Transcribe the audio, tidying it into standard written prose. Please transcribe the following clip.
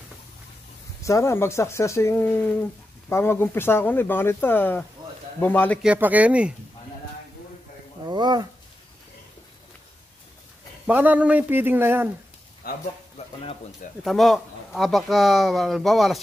Sana mag-success ing pamagumpisa ku ni, bang kanita, bumalik ke pa keni. Oo. Makananu na ing feeding na yan? Abak, panapun, sir. Ita mu, abak, halimbawa, alas